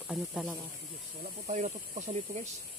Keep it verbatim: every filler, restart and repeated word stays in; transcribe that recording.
Ano talaga. Guys, wala po tayo natutupasan dito, guys.